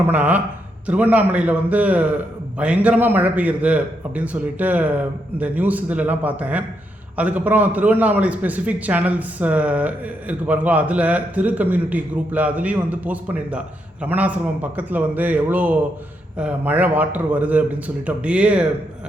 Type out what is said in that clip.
ரமணா, திருவண்ணாமலையில் வந்து பயங்கரமாக மழை பெய்யுறது அப்படின்னு சொல்லிட்டு இந்த நியூஸ் இதிலெல்லாம் பார்த்தேன். அதுக்கப்புறம் திருவண்ணாமலை ஸ்பெசிஃபிக் சேனல்ஸ் இருக்குது பாருங்க, அதில் திரு கம்யூனிட்டி குரூப்பில் அதுலேயும் வந்து போஸ்ட் பண்ணியிருந்தா, ரமணாசிரமம் பக்கத்தில் வந்து எவ்வளோ மழை வாட்டர் வருது அப்படின்னு சொல்லிட்டு அப்படியே.